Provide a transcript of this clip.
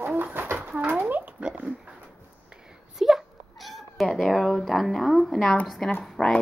How I make them. So yeah, they're all done now. And now I'm just gonna fry.